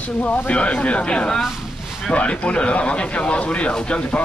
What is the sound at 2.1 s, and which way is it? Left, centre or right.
Speech, left.